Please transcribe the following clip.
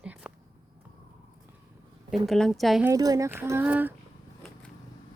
เป็นกำลังใจให้ด้วยนะคะ